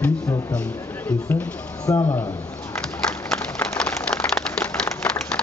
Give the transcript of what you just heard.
Please welcome Jason Sala.